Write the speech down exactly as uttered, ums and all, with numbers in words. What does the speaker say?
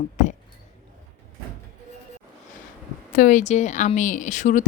মধ্যে। তো এই যে আমি শুরু।